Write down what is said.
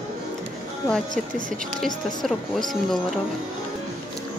Платье 1348 долларов.